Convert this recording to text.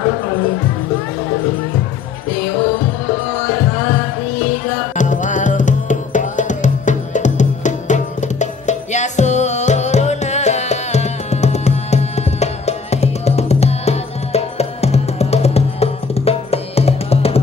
Di umur ketiga awal. Ya suruna.